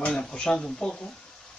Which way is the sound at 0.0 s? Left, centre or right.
Left.